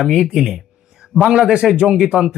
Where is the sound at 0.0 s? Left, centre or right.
Centre.